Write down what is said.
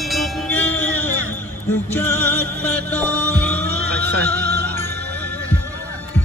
សាច់សេះ។